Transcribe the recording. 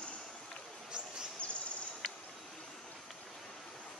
(no speech)